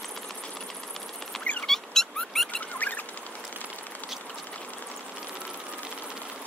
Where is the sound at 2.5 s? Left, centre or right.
Left.